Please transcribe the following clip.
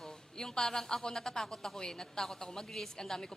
Yung parang ako natatakot ako eh, natatakot ako mag-risk, ang dami ko.